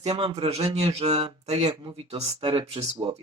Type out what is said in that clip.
Ja mam wrażenie, że tak jak mówi to stare przysłowie.